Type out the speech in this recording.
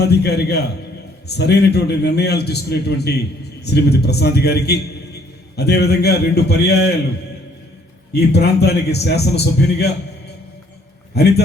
అధికారిగా సరైనటువంటి నిర్ణయాలు తీసుకునేటువంటి శ్రీమతి ప్రశాంతి గారికి, అదేవిధంగా 2 పర్యాయాలు ఈ ప్రాంతానికి శాసనసభ్యునిగా అనిత.